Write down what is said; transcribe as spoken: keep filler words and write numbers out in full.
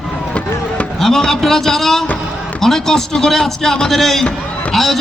এবং আপনারা যারা অনেক কষ্ট করে আজকে আমাদের এই আয়োজন।